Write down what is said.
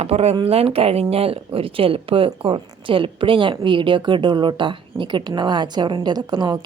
അപ്പോൾ റമദാൻ കഴിഞ്ഞാൽ ഒരു ചിലപ്പോഴേ ഞാൻ വീഡിയോ ഒക്കെ ഇടുള്ളൂ കേട്ടോ. ഇനി കിട്ടുന്ന വാച്ച് അവറിന്റെ ഇതൊക്കെ നോക്കി.